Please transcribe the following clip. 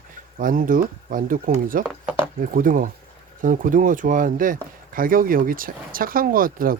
완두콩이죠. 네, 고등어. 저는 고등어 좋아하는데 가격이 여기 착한 것 같더라고요.